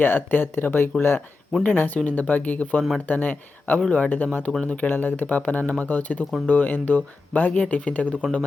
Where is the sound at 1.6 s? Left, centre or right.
Left.